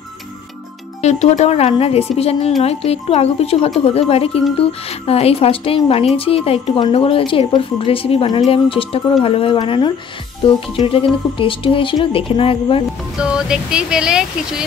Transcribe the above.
যেহেতু ওটা আমার রান্নার রেসিপি চ্যানেল নয়, তো একটু আগু পিছু হয়তো হতে পারে, কিন্তু এই ফার্স্ট টাইম বানিয়েছি তাই একটু গন্ডগোল হয়েছে। এরপর ফুড রেসিপি বানালে আমি চেষ্টা করবো ভালোভাবে বানানোর। তো খিচুড়িটা কিন্তু খুব টেস্টি হয়েছিল, দেখে নাও একবার। তো দেখতেই পেলে খিচুড়ি।